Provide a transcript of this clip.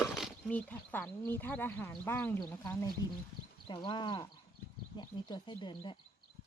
มีสารมีธาตุอาหารบ้างอยู่นะคะ ในดิน แต่ว่า เนี่ยมีตัวไส้เดือนด้วย